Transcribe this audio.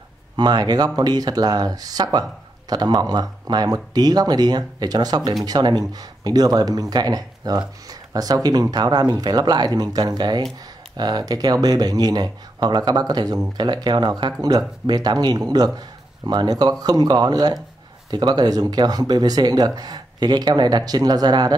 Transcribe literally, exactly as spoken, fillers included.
Mài cái góc nó đi thật là sắc vào, thật là mỏng mà, mài một tí góc này đi nhá, để cho nó sắc, để mình sau này mình mình đưa vào mình cạy này. Rồi, và sau khi mình tháo ra mình phải lắp lại thì mình cần cái uh, cái keo B bảy nghìn này, hoặc là các bác có thể dùng cái loại keo nào khác cũng được, B tám nghìn cũng được. Mà nếu các bác không có nữa ấy, thì các bác có thể dùng keo pê vê xê cũng được. Thì cái keo này đặt trên Lazada rất.